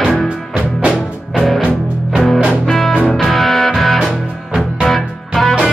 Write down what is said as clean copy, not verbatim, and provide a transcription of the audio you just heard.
(no speech)